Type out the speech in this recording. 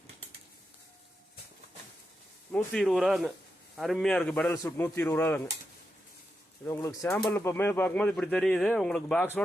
120 ரூபாங்க. அருமையாக இருக்குது பெடல் சூட், 120 ரூபா தாங்க. இது உங்களுக்கு சாம்பிள் இப்போ பார்க்கும்போது இப்படி தெரியுது. உங்களுக்கு பாக்ஸோட.